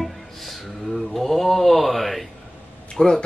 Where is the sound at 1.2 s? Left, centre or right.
Centre.